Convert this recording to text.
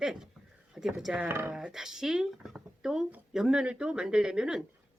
어디 보자. 다시 또 옆면을 또 만들려면은.